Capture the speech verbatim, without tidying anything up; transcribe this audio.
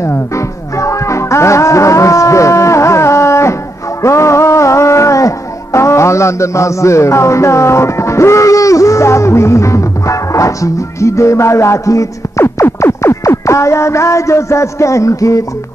Maximum respect. Oh, oh, All London massive. Oh no. Stop we watching kid them a rocket. I and I just a skank it.